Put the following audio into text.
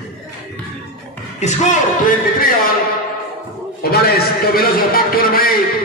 Score 23 all. Obales to Veloso, back to number 8.